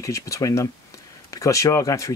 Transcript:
Leakage between them, because you are going to be